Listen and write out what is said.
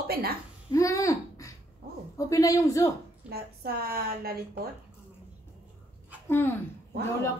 Open na? Mm. Oh. Open na yung zoo. Sa Lalitpur? Mm. Wow. Lola.